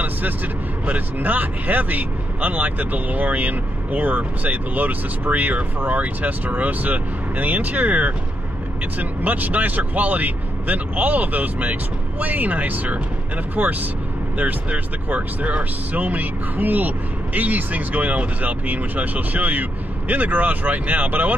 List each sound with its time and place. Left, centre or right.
0.8 s speech: right
15.0 s speech: right